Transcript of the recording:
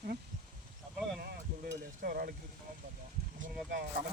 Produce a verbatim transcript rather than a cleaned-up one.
கமலக்கண்ணன் கூப்பிட எக்ஸ்ட்ரா ஒரு ஆளுக்கு இருக்கணும்னு பார்த்தோம். அப்புறம் பார்த்தா.